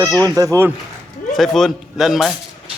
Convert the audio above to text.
ไซฟูนไซฟูน ไซฟูนเล่นไหม